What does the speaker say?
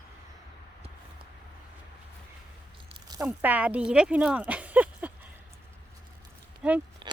ต้องตาดีได้พี่น้อง เฮ้ย